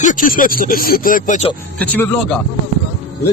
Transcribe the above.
Jakiś właśnie, to jak powiedział, kręcimy vloga.